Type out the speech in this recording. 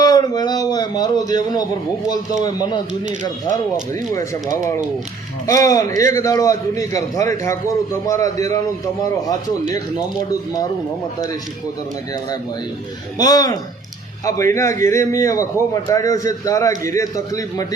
વેળા હોય, મારો દેવનો પ્રભુ બોલતો હોય, મને જૂની કરધારું વાપરી હોય છે ભાવાળું. અન એક દાડો આ જૂની કરધારે ઠાકોર તમારા દેરાનું તમારો હાચો લેખ ન મોડું તો મારું નોમ અત્યારે શીખોતર ને કહેવરાય ભાઈ. પણ આ ભાઈના ઘેરે મેં વખો મટાડ્યો છે, તારા ઘેરે તકલીફ મટી.